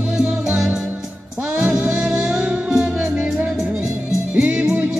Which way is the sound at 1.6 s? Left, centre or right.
Right.